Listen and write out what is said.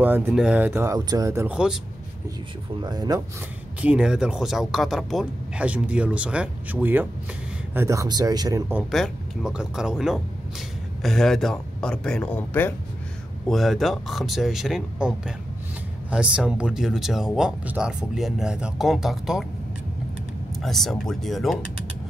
وعندنا هذا عاوتاني هذا الخوت، نجيو نشوفوا معانا. كاين هذا الخوت عاود 4 pôles، الحجم ديالو صغير شوية، هذا 25 امبير كما كتقراو هنا، هذا 40 امبير وهذا 25 امبير. ها ال symbole ديالو تا هو باش تعرفوا بلي ان هذا contacteur، ها ال symbole ديالو.